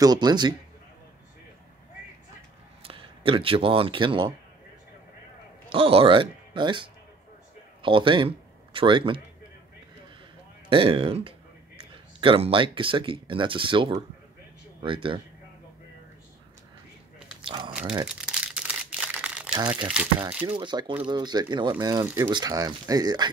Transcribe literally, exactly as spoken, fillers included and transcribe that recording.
Phillip Lindsay. Got a Javon Kinlaw. Oh, all right. Nice. Hall of Fame, Troy Aikman. And got a Mike Gesicki, and that's a silver right there. All right. Pack after pack. You know, it's like one of those that, you know what, man, it was time. I, I,